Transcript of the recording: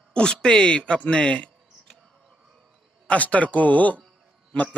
उस पे अपने स्तर को मतलब।